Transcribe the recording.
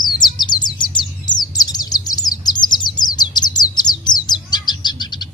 (no speech)